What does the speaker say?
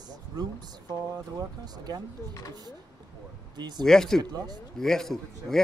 Rooms for the workers again? If these We have to. Get lost? We have to. We